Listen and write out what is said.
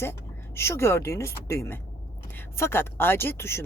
Şu gördüğünüz düğme. Fakat AC tuşuna